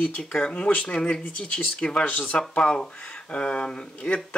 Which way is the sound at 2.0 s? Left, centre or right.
Left.